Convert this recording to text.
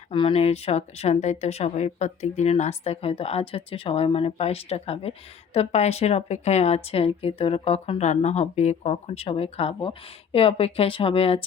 মানে সন্ধ্যায় তো সবাই প্রত্যেক দিনে নাস্তা খায়, তো আজ হচ্ছে সবাই মানে পায়েসটা খাবে। তো পায়েসের অপেক্ষায় আছে আর কি। তো কখন রান্না হবে, কখন সবাই খাবো, এই অপেক্ষায় সবাই আছে।